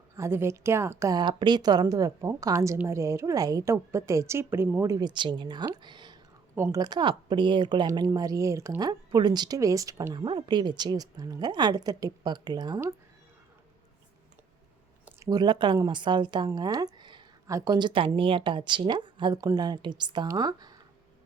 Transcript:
அது வைக்க அப்படியே திறந்து வைப்போம், காஞ்ச மாதிரி ஆயிரும். லைட்டாக உப்பு தேய்ச்சி இப்படி மூடி வச்சிங்கன்னா உங்களுக்கு அப்படியே இருக்கும், லெமன் மாதிரியே இருக்குங்க. புழிஞ்சிட்டு வேஸ்ட் பண்ணாமல் அப்படியே வச்சு யூஸ் பண்ணுங்கள். அடுத்த டிப் பார்க்கலாம். உருளைக்கிழங்கு மசால் தாங்க. அது கொஞ்சம் தண்ணியாட்டம் ஆச்சுன்னா அதுக்குண்டான டிப்ஸ் தான்.